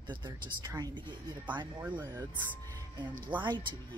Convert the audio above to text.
That they're just trying to get you to buy more lids and lie to you.